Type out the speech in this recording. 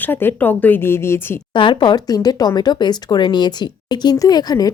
সাথে টক দই দিয়ে দিয়েছি। তারপর 3টে টমেটো পেস্ট করে নিয়েছি। কিন্তু এখানে।